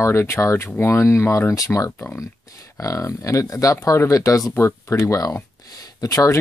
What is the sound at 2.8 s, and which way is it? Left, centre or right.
Speech, left.